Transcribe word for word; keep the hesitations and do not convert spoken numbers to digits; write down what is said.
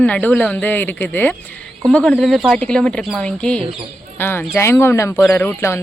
நடுவில் வந்து இருக்குது. கும்பகோணத்துலேருந்து ஃபார்ட்டி கிலோமீட்டர் இருக்குமா வெங்கி? ஆ, ஜெயங்கொண்டம் போகிற ரூட்டில் வந்து.